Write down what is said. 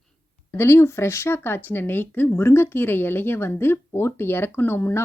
அதுலேயும் ஃப்ரெஷ்ஷாக காய்ச்சின நெய்க்கு முருங்கைக்கீரை இலையை வந்து போட்டு இறக்கணும்னா.